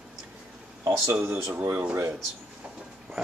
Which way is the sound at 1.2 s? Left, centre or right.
Right.